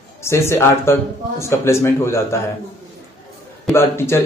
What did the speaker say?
6 से 8 तक उसका प्लेसमेंट हो जाता है। बाद टीचर।